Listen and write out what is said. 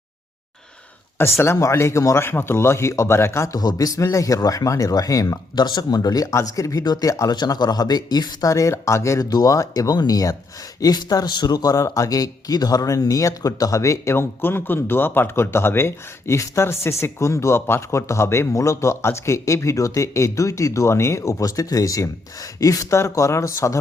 আসসালামু আলাইকুম রহমতুল্লাহি ওবারাকাতুহ। বিসমিল্লাহির রহমানির রহিম। দর্শক মণ্ডলী, আজকের ভিডিওতে আলোচনা করা হবে ইফতারের আগের দোয়া এবং নিয়াত। ইফতার শুরু করার আগে কি ধরনের নিয়াত করতে হবে এবং কোন কোন দোয়া পাঠ করতে হবে, ইফতার শেষে কোন দোয়া পাঠ করতে হবে, মূলত আজকে এই ভিডিওতে এই দুইটি দোয়া নিয়ে উপস্থিত হয়েছি। ইফতার করার সাধারণ